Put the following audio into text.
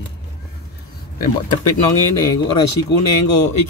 Nek mbok cepitno ngene, engko resikone engko.